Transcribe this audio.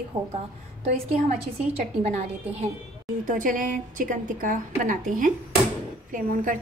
होगा। तो इसकी हम अच्छी सी चटनी बना लेते हैं। तो चलें चिकन टिक्का बनाते हैं। फ्लेम ऑन करते।